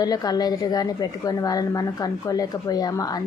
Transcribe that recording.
కళ్ళ ఎదుటగానే పెట్టుకుని వాళ్ళని మనం కనుక్కోలేకపోయామా?